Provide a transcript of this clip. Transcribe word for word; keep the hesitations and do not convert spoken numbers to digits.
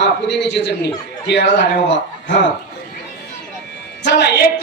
हा, पुदिन्याची चटणी. तेरा झाल्या बाबा. हा, चला एक.